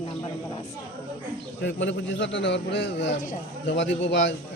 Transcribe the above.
Number number আছে। মানে 25,000 টাকা নেওয়ার পরে জমা দিব বা।